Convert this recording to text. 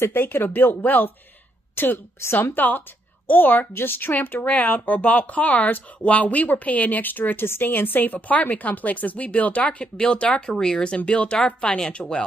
That they could have built wealth to some thought, or just tramped around or bought cars while we were paying extra to stay in safe apartment complexes. We built our careers and built our financial wealth.